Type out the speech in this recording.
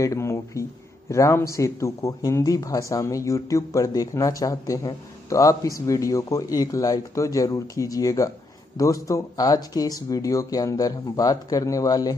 Movie Ram Setu को हिंदी भाषा में यूट्यूब पर देखना चाहते हैं तो आप इस वीडियो को एक लाइक तो ज़रूर कीजिएगा। दोस्तों, आज के इस वीडियो के अंदर हम बात करने वाले।